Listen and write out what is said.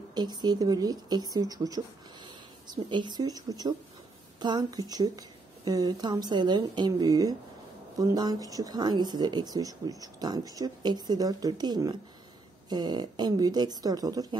Eksi 7 bölü 2 eksi 3,5. Şimdi eksi 3,5 tan küçük tam sayıların en büyüğü. Bundan küçük hangisidir? Eksi 3,5'tan küçük. Eksi 4'tür değil mi? En büyüğü de eksi 4 olur.